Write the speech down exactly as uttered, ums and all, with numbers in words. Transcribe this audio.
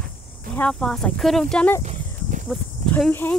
And how fast I could have done it with two hands.